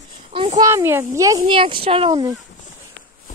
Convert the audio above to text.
On kłamie, biegnie jak szalony.